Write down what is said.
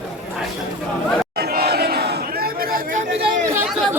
ఇదేమి రాజ్యం, ఇదేమి రాజ్యం.